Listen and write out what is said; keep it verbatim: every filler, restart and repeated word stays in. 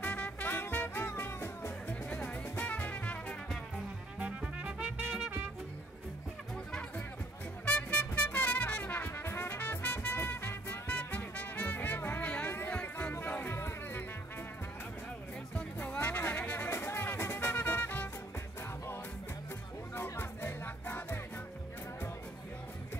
El tonto va.